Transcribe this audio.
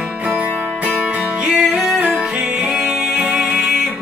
You keep.